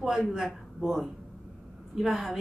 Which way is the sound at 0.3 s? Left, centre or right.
Centre.